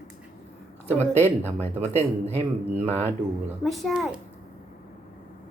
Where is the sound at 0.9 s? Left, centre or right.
Right.